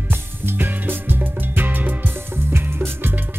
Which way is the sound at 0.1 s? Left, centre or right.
Right.